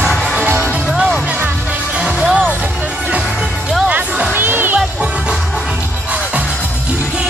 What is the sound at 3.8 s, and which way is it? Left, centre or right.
Music, centre.